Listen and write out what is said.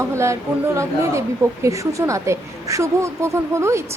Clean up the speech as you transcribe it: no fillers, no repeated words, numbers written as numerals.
মহালয়ার পুণ্যলগ্নে দেবীপক্ষের সূচনাতে শুভ উদ্বোধন হলো।